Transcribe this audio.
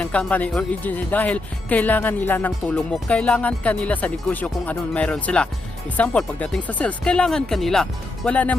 Ng company or agency dahil kailangan nila ng tulong mo. Kailangan ka nila sa negosyo kung ano meron sila. Example, pagdating sa sales, kailangan ka nila. Wala naman.